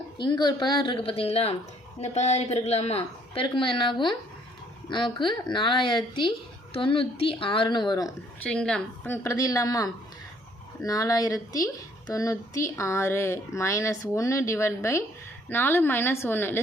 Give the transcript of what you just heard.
இங்கே ஒரு 16 இருக்குது பார்த்தீங்களா? இந்த 16 பெருக்கலாமா? பெருக்கும்போது என்னாகும்? நமக்கு 4096ன்னு வரும். சரிங்களா? இப்போ பிரதி இல்லாமா? 4096 minus 1 divide by 4 minus 1.